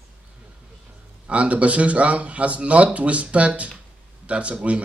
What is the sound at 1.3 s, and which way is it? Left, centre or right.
Speech, right.